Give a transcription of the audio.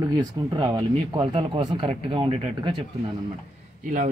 గీసుకుంటూ రావాలి. మీ కొలతల కోసం కరెక్ట్గా ఉండేటట్టుగా చెప్తున్నాను అనమాట. ఇలా.